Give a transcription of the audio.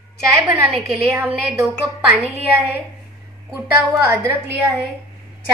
चाय बनाने के लिए हमने 2 कप पानी लिया है, कुटा हुआ अदरक लिया है।